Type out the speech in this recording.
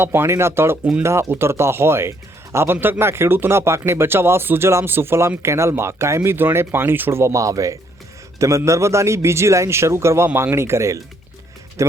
પાણીના તળ ઊંડા ઉતરતા હોય, આ પંથકના ખેડૂતોના પાકને બચાવવા સુજલામ સુફલામ કેનાલમાં કાયમી ધોરણે પાણી છોડવામાં આવે તેમજ નર્મદાની બીજી લાઇન શરૂ કરવા માંગણી કરેલ. તેમજ